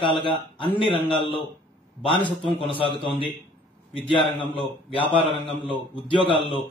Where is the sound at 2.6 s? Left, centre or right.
Left.